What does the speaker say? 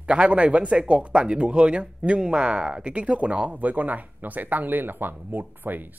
Cả hai con này vẫn sẽ có tản nhiệt buồng hơi nhé, nhưng mà cái kích thước của nó với con này nó sẽ tăng lên là khoảng 1,6.